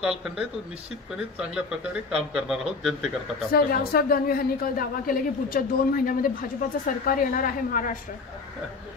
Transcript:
कालखंड आहे तो निश्चितपणे चांगल्या प्रकारे काम करणार आहोत, जनतेकरता काम करणार आहोत. सर, रावसाहेब दानवे यांनी काल दावा केला की पुढच्या 2 महिन्यामध्ये भाजपाचं सरकार येणार आहे महाराष्ट्रात.